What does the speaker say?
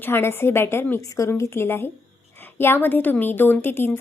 छान असे batter mix करून घेतलेलं आहे. यामध्ये तुम्ही 2 ते 3.